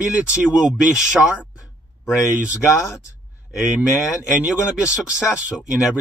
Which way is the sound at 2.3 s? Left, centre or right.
Right.